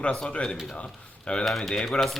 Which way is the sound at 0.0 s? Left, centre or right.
Left.